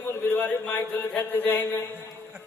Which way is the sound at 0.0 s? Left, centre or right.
Left.